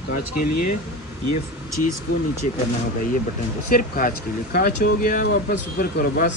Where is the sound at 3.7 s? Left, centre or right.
Left.